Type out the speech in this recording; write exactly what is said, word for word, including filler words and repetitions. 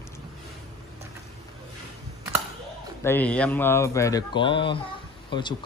Đây thì em về được có hơn chục.